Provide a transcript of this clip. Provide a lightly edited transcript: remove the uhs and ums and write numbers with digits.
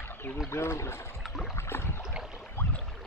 ಇದು ದೇವ್ರದ್ದು.